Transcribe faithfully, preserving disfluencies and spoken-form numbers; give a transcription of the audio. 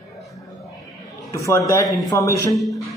To for that information.